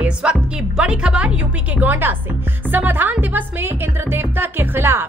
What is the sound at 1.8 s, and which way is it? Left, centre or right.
Speech, right.